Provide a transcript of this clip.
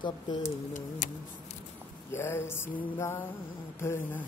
Apenas, y es una pena.